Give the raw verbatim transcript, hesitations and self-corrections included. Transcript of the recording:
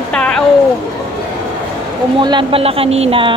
Tao. Umulan pala kanina.